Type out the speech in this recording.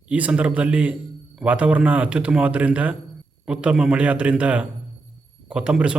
ಈ ಸಂದರ್ಭದಲ್ಲಿ ವಾತಾವರಣ ಅತ್ಯುತ್ತಮವಾದ್ದರಿಂದ, ಉತ್ತಮ ಮಳೆಯಾದ್ದರಿಂದ ಕೊತ್ತಂಬರಿ.